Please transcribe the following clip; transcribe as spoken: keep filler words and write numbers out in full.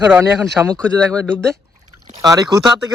রনি এখন শামুক খুঁজে দেখবে, ডুব দে। আরে কোথা থেকে?